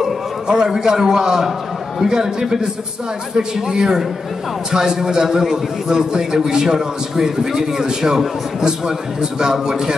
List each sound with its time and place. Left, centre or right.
0.5 s a man's voice: centre